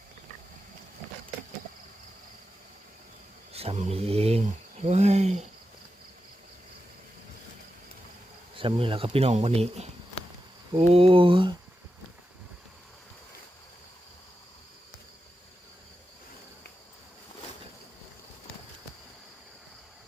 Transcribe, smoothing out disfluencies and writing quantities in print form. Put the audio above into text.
ซ้ำนี้เองเว้ย ซ้ำนี้แหละครับพี่น้องวันนี้ โอ้ย